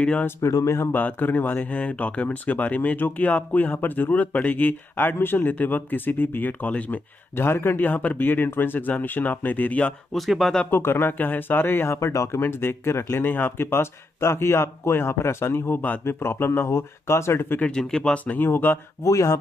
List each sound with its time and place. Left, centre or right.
0.0 s speech: centre
0.4 s speech: left
0.9 s speech: left
7.3 s speech: left
10.1 s speech: centre
10.7 s speech: left
12.4 s speech: left
17.6 s speech: centre
18.1 s speech: left
19.0 s speech: left